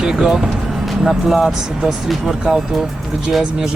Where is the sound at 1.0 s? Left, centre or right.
Centre.